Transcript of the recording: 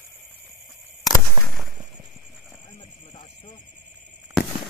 Ay, mataas to.